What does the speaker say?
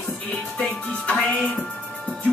Think he's playing? You.